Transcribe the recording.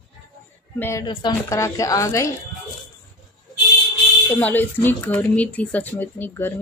मैं अल्ट्रासाउंड करा के आ गई। तो मान लो इतनी गर्मी थी, सच में इतनी गर्मी।